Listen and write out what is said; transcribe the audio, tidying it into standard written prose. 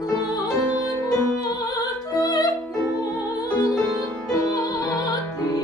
Коло мати, коло хати.